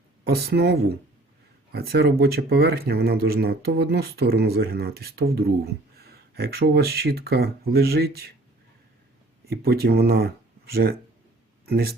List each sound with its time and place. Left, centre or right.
0.3 s speech: right
9.5 s speech: right